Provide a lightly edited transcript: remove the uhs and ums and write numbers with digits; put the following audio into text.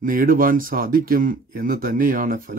നേടുവാൻ സാധിക്കും എന്ന് തന്നെയാണ് ഫലം.